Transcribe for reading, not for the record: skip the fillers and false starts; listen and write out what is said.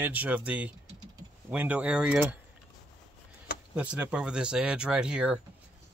Edge of the window area, lift it up over this edge right here.